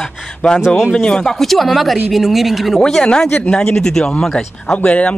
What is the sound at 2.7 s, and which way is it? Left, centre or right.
Speech, centre.